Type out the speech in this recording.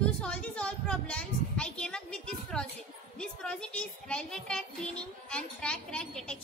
To solve these all problems, I came up with this project. This project is railway track cleaning and track crack detection.